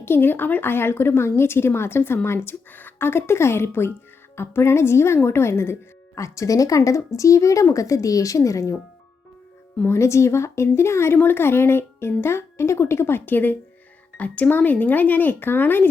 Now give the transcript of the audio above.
എങ്കിലും അവൾ അയാൾക്കൊരു മങ്ങിയ ചിരി മാത്രം സമ്മാനിച്ചു അകത്ത് കയറിപ്പോയി. അപ്പോഴാണ് ജീവ അങ്ങോട്ട് വരുന്നത്. അച്യുതനെ കണ്ടതും ജീവയുടെ മുഖത്ത് ദേഷ്യം നിറഞ്ഞു. മോനെ ജീവ, എന്തിനാ ആരുമോള് കരയണേ? എന്താ എന്റെ കുട്ടിക്ക് പറ്റിയത്? അച്ചുമാമേ, നിങ്ങളെ ഞാനേ കാണാനിരിക്കും.